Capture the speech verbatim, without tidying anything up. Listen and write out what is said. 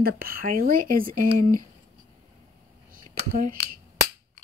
The pilot is in push.